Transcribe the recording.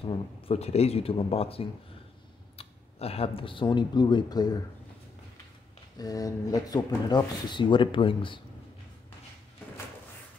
For today's YouTube unboxing, I have the Sony Blu-ray player, and let's open it up to see what it brings.